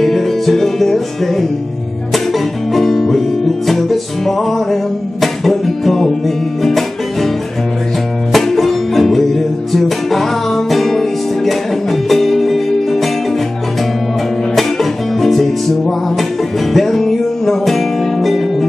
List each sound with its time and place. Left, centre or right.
0.0 s music: centre
8.3 s music: centre
14.5 s music: centre